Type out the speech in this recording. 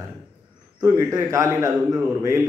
தூங்கிட்டு காலையில் அது வந்து ஒரு வெயில்.